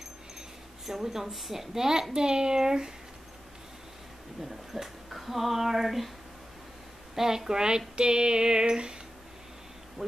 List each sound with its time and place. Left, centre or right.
0.8 s speech: centre
1.7 s speech: centre
2.1 s a sound: right
4.4 s speech: centre
7.2 s speech: centre
7.9 s a sound: right